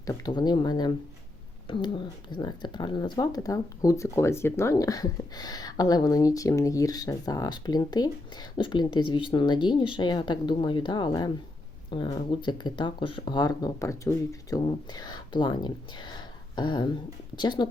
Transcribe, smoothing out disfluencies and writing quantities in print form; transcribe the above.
Тобто вони в мене, не знаю, як це правильно назвати, да? Гудзикове з'єднання, але воно нічим не гірше за шплінти. Ну, шплінти, звісно, надійніше, я так думаю, да, але гудзики також гарно працюють в цьому плані. Чесно